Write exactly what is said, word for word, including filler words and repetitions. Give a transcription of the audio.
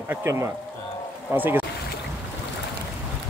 Actuellement. Pensez que.